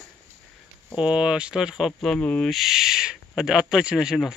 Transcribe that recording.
O ağaçlar kaplamış. Hadi atla içine Şenol.